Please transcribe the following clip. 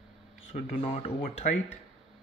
So do not over tight.